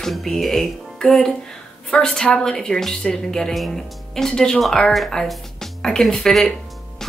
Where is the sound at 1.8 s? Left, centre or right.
Centre.